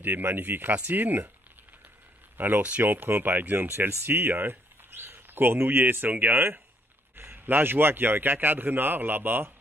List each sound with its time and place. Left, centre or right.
0.0 s speech: right
2.3 s a man's voice: right